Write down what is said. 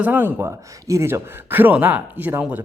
상황인 거야. 이해되죠? 그러나 이제 나온 거죠.